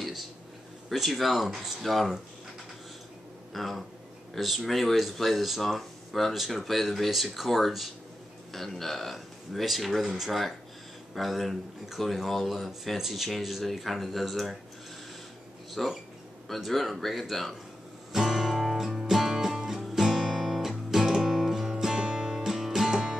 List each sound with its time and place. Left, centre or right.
0.0 s a sound: centre
0.8 s speech: centre
3.5 s speech: centre
5.6 s speech: centre
8.5 s speech: centre
10.0 s speech: centre
11.1 s speech: centre
15.8 s speech: centre
18.2 s music: centre
22.8 s music: right